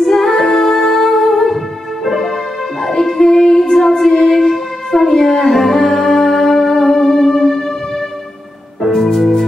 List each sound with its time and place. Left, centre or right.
0.0 s music: centre
2.9 s music: centre
4.9 s a sound: centre
5.5 s music: centre
8.9 s music: centre